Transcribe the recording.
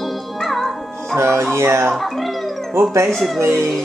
So yeah, well basically.